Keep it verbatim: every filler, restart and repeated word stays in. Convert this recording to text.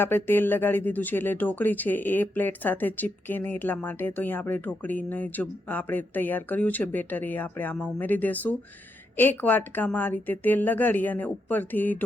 આપણે તેલ લગાડી દીધું છે એટલે ઢોકળી છે એ પ્લેટ સાથે ચીપકે નહીં એટલા માટે. તો અહીંયા આપણે ઢોકળીને જો આપણે તૈયાર કર્યું છે બેટર એ આપણે આમાં ઉમેરી દઈશું. એક વાટકામાં આ રીતે તેલ લગાડી અને ઉપરથી.